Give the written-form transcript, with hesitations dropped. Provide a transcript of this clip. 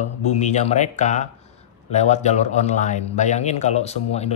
Buminya mereka lewat jalur online. Bayangin kalau semua.